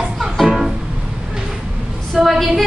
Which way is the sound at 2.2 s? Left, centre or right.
Centre.